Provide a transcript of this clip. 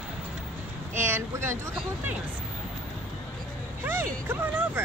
And we're going to do a couple of things. Hey, come on over.